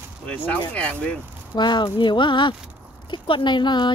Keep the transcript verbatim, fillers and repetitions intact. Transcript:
mười sáu ngàn viên. Wow, nhiều quá hả? Cái quận này là.